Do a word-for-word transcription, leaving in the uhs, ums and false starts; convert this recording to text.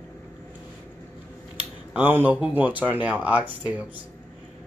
I don't know who gonna turn down oxtails.